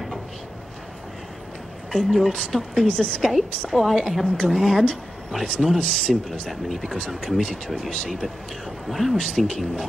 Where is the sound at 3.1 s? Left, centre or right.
Centre.